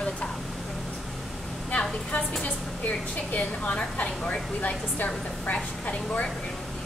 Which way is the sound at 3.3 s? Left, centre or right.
Left.